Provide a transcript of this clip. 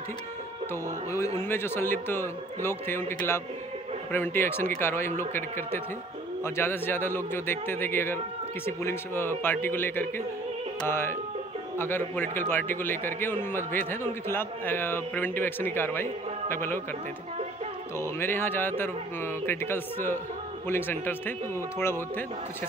थी, तो उनमें जो संलिप्त लोग थे उनके खिलाफ प्रिवेंटिव एक्शन की कार्रवाई हम लोग करते थे। और ज़्यादा से ज़्यादा लोग जो देखते थे कि अगर किसी पोलिंग पार्टी को लेकर के, अगर पॉलिटिकल पार्टी को लेकर के उनमें मतभेद है तो उनके खिलाफ प्रिवेंटिव एक्शन की कार्रवाई लगभग लगभग करते थे। तो मेरे यहाँ ज़्यादातर criticals polling centres थे, तो थोड़ा बहुत थे, तो 6।